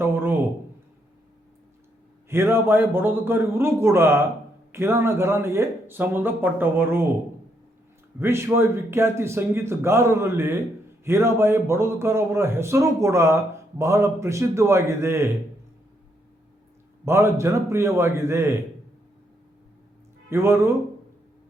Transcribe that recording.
ಅವರು. ಹೀರಾಬಾಯಿ ಬಡೋದ್ಕರ್ ಇವರು ಕೂಡ ಕಿರಾನ ಘರಾನೆಗೆ ಸಂಬಂಧಪಟ್ಟವರು. ವಿಶ್ವವಿಖ್ಯಾತಿ ಸಂಗೀತಗಾರರಲ್ಲಿ ಹೀರಾಬಾಯಿ ಬಡೋದ್ಕರ್ ಅವರ ಹೆಸರು ಕೂಡ ಬಹಳ ಪ್ರಸಿದ್ಧವಾಗಿದೆ, ಬಹಳ ಜನಪ್ರಿಯವಾಗಿದೆ. ಇವರು.